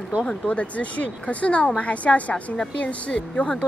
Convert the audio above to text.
多很多的资讯，可是呢，我们还是要小心的辨识，有很多。